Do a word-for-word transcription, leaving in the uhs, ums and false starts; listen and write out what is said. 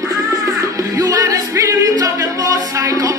You are the Spirit of the Most High God.